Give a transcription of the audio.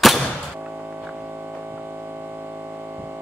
(no speech)